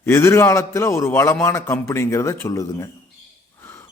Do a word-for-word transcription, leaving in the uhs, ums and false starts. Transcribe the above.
எதிர்காலத்தில் ஒரு வளமான கம்பெனிங்கிறத சொல்லுதுங்க.